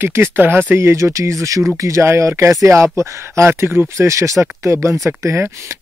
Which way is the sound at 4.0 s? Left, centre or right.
Right.